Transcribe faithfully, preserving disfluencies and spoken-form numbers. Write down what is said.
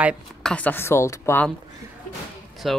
Kasta salt på han. Så.